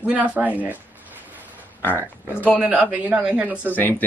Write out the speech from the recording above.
We're not frying it. All right. It's going in the oven. You're not going to hear no sizzle. Same thing.